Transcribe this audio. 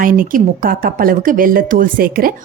இன்னைக்கு 3/4 கப் அளவுக்கு வெள்ளைத்தூள் சேர்க்குறேன்.